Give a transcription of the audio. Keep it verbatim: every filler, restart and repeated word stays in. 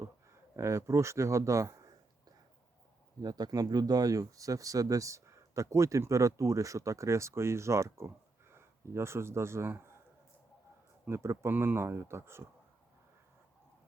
Е, прошлі года, я так наблюдаю, це все десь такої температури, що так резко і жарко. Я щось даже не припоминаю, так що.